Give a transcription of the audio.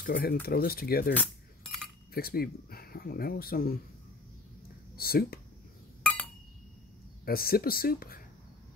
Go ahead and throw this together. Fix me, I don't know, some soup? A sip of soup?